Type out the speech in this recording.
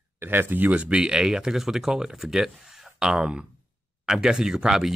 It has the USB-A, I think that's what they call it. I forget. I'm guessing you could probably